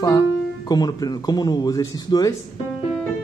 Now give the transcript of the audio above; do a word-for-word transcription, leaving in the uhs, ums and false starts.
Fá, como no, como no exercício dois.